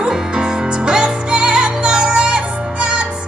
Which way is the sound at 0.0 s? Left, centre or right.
Right.